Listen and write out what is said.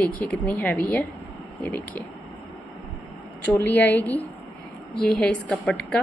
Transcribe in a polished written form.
देखिए कितनी हैवी है। ये देखिए चोली आएगी, ये है इसका पटका।